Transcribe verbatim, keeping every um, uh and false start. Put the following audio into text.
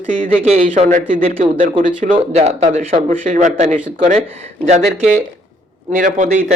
থেকে এই শরণার্থীদেরকে উদ্ধার করেছিল, যা তাদের সর্বশেষ বার্তা নিশ্চিত করে, যাদেরকে নিরাপদে।